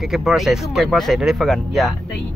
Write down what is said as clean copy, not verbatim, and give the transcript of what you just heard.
Cái process nó different, yeah. Tại.